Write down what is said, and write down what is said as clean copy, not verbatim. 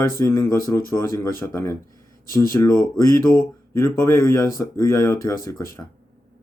수 있는 것으로 주어진 것이었다면 진실로 의도 율법에 의하여 되었을 것이라.